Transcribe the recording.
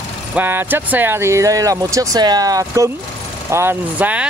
Và chất xe thì đây là một chiếc xe cứng, giá.